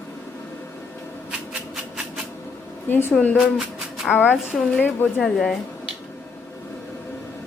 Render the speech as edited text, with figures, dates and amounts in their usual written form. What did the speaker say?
কি সুন্দর আওয়াজ শুনলেই বোঝা যায়।